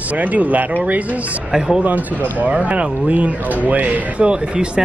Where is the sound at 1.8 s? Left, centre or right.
Right.